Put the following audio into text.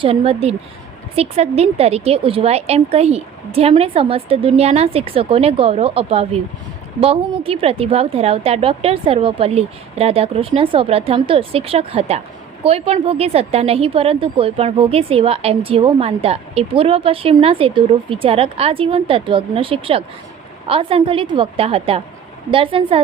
જન્મદિન શિક્ષક દિન તરીકે ઉજવાય એમ કહી જેમણે સમસ્ત દુનિયાના શિક્ષકોને ગૌરવ અપાવ્યું. બહુમુખી પ્રતિભાવ ધરાવતા ડૉક્ટર સર્વપલ્લી રાધાકૃષ્ણ સૌપ્રથમ તો શિક્ષક હતા. કોઈ પણ ભોગે સત્તા નહીં, પરંતુ કોઈ પણ ભોગે સેવા એમ જેઓ માનતા એ પૂર્વ પશ્ચિમના સેતુરૂપ વિચારક, આજીવન તત્વજ્ઞ શિક્ષક, અસંકલિત વક્તા હતા. દર્શન.